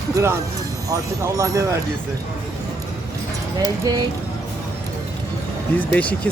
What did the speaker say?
Grand. Artık Allah ne verdiyse. Gelecek. Biz 5-2.